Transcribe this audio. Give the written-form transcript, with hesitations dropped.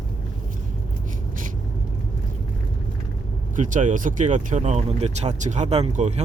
글자 6개가 튀어나오는데 좌측 하단 거.